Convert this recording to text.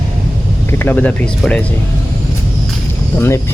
કેટલા બધા ફિશ પડે છે તમને.